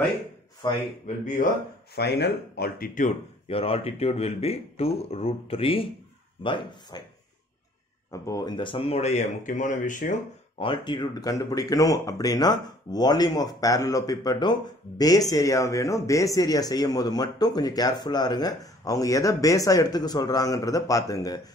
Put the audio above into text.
By 5 will be your final altitude. Your altitude will be 2 root 3 by 5. அப்போ இந்த சம்முடைய முக்கியமான விஷயம், ஆல்டிடியூட் கண்டுபிடிக்கணும் அப்படின்னா வால்யூம் ஆஃப் பேரலோபிப்பட்டும் பேஸ் ஏரியா வேணும். பேஸ் ஏரியா செய்யும் போது மட்டும் கொஞ்சம் கேர்ஃபுல்லாக இருங்க. அவங்க எதை பேஸாக எடுத்துக்க சொல்றாங்கன்றதை பார்த்துங்க.